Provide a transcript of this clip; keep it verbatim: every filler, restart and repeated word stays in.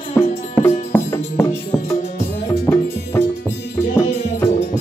Jai.